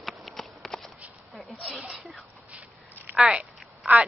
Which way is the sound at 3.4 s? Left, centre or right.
Right.